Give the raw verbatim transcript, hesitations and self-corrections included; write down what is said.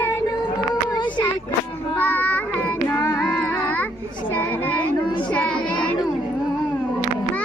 ಮೂಷಿಕ ವಾಹನ ಶರಣು ಶರಣು.